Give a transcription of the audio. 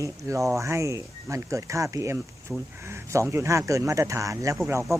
รอให้มันเกิดค่า PM 2.5 เกินมาตรฐาน แล้วพวกเราก็